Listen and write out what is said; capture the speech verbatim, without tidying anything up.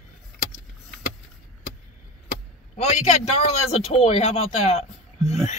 Well, you got Darla as a toy. How about that?